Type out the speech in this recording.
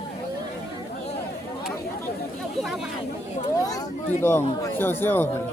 พี่น้องเซี่ยวๆ